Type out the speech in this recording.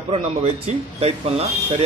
அப்புறம் நம்ம வச்சு டைட் பண்ணலாம். சரியா?